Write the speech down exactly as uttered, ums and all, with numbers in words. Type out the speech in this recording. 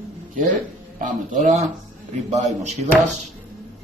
Και πάμε τώρα, ribeye μοσχίδας.